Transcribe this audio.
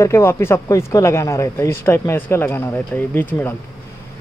करके वापस आपको इसको लगाना रहता है, इस टाइप में इसको लगाना रहता है, ये बीच में डाल के।